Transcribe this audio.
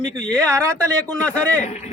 మీకు ఏ అర్హత లేకున్నా సరే.